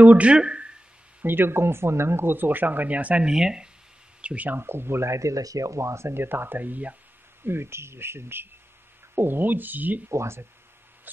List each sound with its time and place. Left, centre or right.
0.0 s speech: right
0.4 s a sound: right
1.2 s speech: right
3.3 s speech: centre
4.2 s a sound: right
4.5 s speech: right
7.4 s speech: right
10.0 s speech: right